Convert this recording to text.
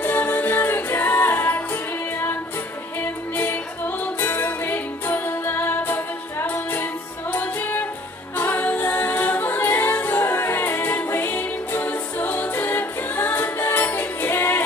Of another guy too young for him, they told her, waiting for the love of a traveling soldier. Our love will never end, waiting for the soldier to come back again.